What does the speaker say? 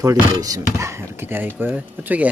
돌리고 있습니다. 이렇게 되어 있고요. 이쪽에.